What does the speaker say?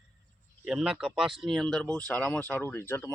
એમના કપાસની અંદર બહુ સારામાં સારું રિઝલ્ટ.